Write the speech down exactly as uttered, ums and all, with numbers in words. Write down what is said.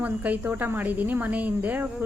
ಒಂದು ಕೈ ತೋಟ ಮಾಡಿದ್ದೀನಿ ಮನೆ ಹಿಂದೆ.